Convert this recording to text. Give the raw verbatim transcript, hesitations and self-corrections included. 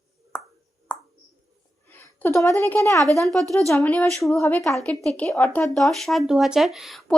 তো তোমাদের এখানে আবেদনপত্র জমা নেওয়া শুরু হবে কালকের থেকে, অর্থাৎ দশ সাত দু হাজার।